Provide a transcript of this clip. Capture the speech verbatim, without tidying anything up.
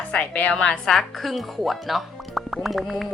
ใส่ไปประมาณสักครึ่งขวดเนาะ บุ้มบุ้มบุ้ม